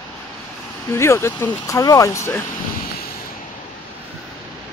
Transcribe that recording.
유리 어쨌든 가져가셨어요.